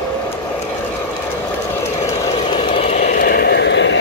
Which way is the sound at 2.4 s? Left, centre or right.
Left.